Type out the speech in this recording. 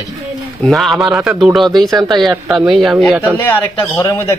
না, আমার হাতে দুটো দিয়েছেন, তাই একটা নেই আমি এখন। আরেকটা ঘরের মধ্যে।